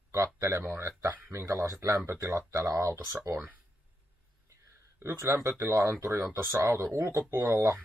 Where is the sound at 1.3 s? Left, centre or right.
Right.